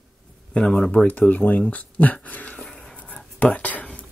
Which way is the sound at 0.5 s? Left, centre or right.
Centre.